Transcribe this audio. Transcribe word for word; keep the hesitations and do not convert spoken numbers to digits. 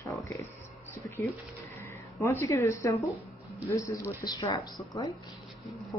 Travel case. Super cute. Once you get it assembled, this is what the straps look like. You can pull